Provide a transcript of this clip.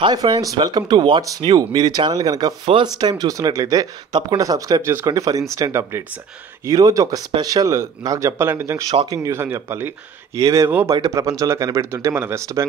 Hi friends, welcome to what's new. మీరు ఈ channel కనుక ఫస్ట్ టైం చూస్తున్నట్లయితే తప్పకుండా సబ్స్క్రైబ్ చేసుకోండి for instant updates. ఈరోజు ఒక స్పెషల్, నాకు చెప్పాలంటే నిజంగా షాకింగ్ న్యూస్ అని చెప్పాలి. ఏవేవో బయట ప్రపంచంలో కనిపెడుతుంటే మన వెస్ట్ బెంగాల్.